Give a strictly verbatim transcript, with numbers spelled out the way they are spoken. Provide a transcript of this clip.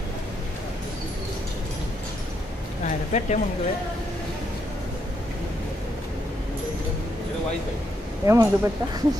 হ্যাঁ, এটা পেটটা এমন করে, এমন করে পেটটা।